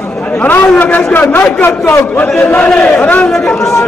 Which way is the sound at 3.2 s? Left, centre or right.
Centre.